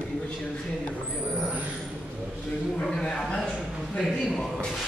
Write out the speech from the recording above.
Io ci insegno proprio.